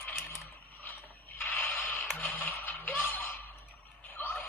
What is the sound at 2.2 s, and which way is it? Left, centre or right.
Music, left.